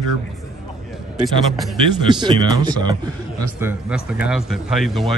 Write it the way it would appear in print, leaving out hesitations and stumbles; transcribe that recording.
Kind of business, you know. So that's the guys that paved the way.